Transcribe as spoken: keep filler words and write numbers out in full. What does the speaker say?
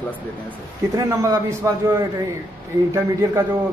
Class लेते हैं sir. कितने नंबर अभी इस बार जो इंटरमीडिएट का जो?